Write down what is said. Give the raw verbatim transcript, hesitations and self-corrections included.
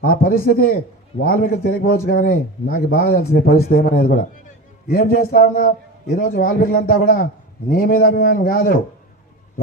ఆ పరిస్థితి వాల్మీకి తెలియకపోవచ్చు, కానీ నాకు బాగా తెలిసింది పరిస్థితి ఏమనేది కూడా. ఏం చేస్తా ఉన్నా ఈరోజు వాల్మీకులంతా కూడా నీ మీద అభిమానం కాదు.